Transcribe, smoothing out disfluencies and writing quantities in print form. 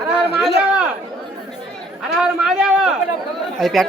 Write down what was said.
హరహర మహాదేవ, హరహర మహాదేవ. అది.